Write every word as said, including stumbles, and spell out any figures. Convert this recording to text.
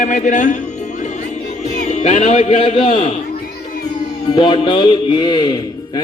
माहिती ना? काय नाव आहे खेळाचं? Bottle game. काय?